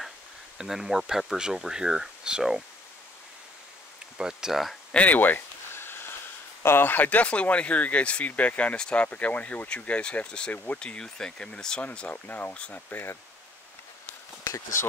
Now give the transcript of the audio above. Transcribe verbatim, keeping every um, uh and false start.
And then more peppers over here. So, but, uh, anyway, uh, I definitely wanna hear your guys' feedback on this topic. I wanna hear what you guys have to say. What do you think? I mean, the sun is out now. It's not bad. Kick this